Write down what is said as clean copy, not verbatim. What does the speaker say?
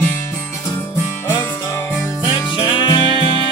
of stars that shine.